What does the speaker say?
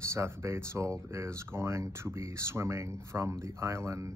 Seth Baetzold is going to be swimming from the island